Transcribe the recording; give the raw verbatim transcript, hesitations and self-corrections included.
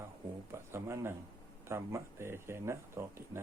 หูปสมนังธัมมะเตเชนะโสตินา